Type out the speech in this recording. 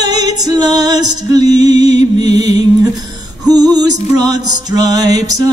Last gleaming, whose broad stripes.